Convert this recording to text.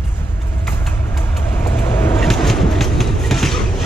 (no speech)